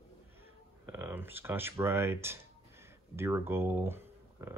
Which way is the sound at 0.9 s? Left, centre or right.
Centre.